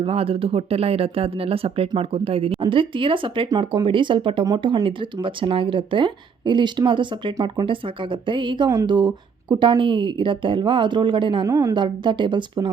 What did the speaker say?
ಅಲ್ವಾ, ಅದ್ರದ್ದು ಹೊಟ್ಟೆಲ್ಲ ಇರುತ್ತೆ, ಅದನ್ನೆಲ್ಲ ಸಪ್ರೇಟ್ ಮಾಡ್ಕೊತಾ ಇದ್ದೀನಿ. ಅಂದರೆ ತೀರಾ ಸಪ್ರೇಟ್ ಮಾಡ್ಕೊಬೇಡಿ, ಸ್ವಲ್ಪ ಟೊಮೊಟೊ ಹಣ್ಣಿದ್ರೆ ತುಂಬ ಚೆನ್ನಾಗಿರುತ್ತೆ. ಇಲ್ಲಿ ಇಷ್ಟು ಮಾತ್ರ ಸಪ್ರೇಟ್ ಮಾಡಿಕೊಂಡ್ರೆ ಸಾಕಾಗುತ್ತೆ. ಈಗ ಒಂದು ಕುಟಾಣಿ ಇರುತ್ತೆ ಅಲ್ವಾ, ಅದರೊಳಗಡೆ ನಾನು ಒಂದು ಅರ್ಧ ಟೇಬಲ್ ಸ್ಪೂನ್.